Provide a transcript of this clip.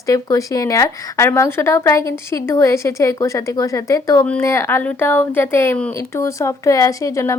Step কষিয়ে নেওয়ার। আর মাংসটাও প্রায় কিন্তু সিদ্ধ হয়ে এসেছে কষাতে কষাতে। তো আলুটাও যাতে একটু সফট হয়ে আসে, এই জন্য।